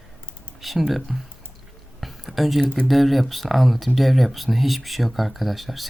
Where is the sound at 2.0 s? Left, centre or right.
Centre.